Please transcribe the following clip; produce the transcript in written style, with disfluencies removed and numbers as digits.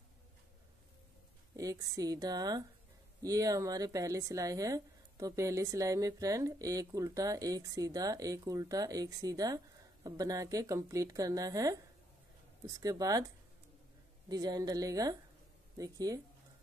एक सीधा। ये हमारे पहले सिलाई है, तो पहली सिलाई में फ्रेंड एक उल्टा एक सीधा, एक उल्टा एक सीधा अब बना के कंप्लीट करना है। उसके बाद डिजाइन डलेगा। देखिए।